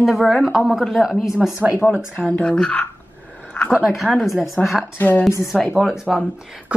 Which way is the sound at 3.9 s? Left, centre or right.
Centre.